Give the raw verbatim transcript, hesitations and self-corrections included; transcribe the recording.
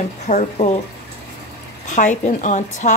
Purple piping on top.